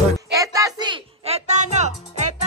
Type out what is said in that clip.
Esta sí, esta no, esta.